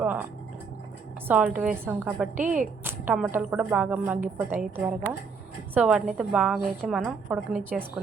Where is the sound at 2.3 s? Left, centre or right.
Right.